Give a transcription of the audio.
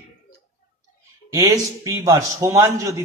S P বার সমান যদি।